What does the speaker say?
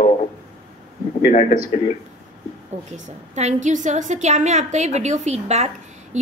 United schedule. Okay sir, thank you sir. Sir क्या मैं आपका ये वीडियो फीडबैक